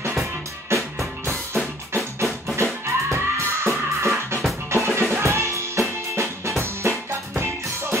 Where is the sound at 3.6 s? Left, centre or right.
Right.